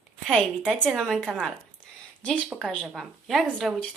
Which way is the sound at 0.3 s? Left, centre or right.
Centre.